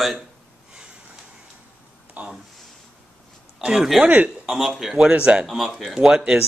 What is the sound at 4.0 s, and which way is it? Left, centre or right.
Speech, right.